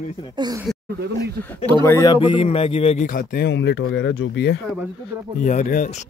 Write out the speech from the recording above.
तो भाई अभी मैगी वैगी खाते हैं, ऑमलेट वगैरह जो भी है यार।